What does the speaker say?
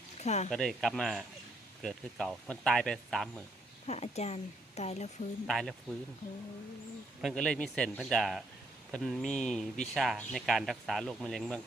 ค่ะ ก็เลยกลับมาเกิดคือเก่าเพิ่นตายไป3 มื้อ พระอาจารย์ตายแล้วฟื้น ตายแล้วฟื้น โอ้ เพิ่นก็เลยมีเส้นเพิ่นมีวิชาในการรักษาโรคมะเร็งเบื้อง